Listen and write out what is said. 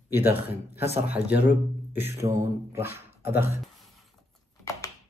يدخن. هسه راح اجرب شلون راح ادخن.